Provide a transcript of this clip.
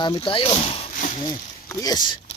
Marami tayo. Yes.